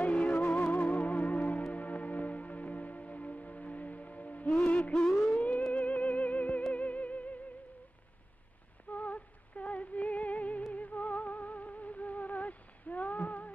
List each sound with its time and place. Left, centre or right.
0.0 s music: left
5.3 s theremin: left
5.7 s music: left
8.9 s music: left